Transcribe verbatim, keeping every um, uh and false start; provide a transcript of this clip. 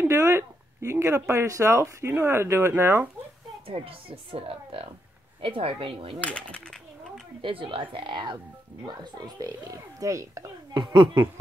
Can do it. You can get up by yourself. You know how to do it now. It's hard just to sit up, though. It's hard for anyone, yeah. There's a lot of ab muscles, baby. There you go.